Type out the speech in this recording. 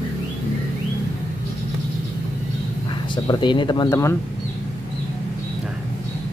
Nah, seperti ini teman-teman. Nah.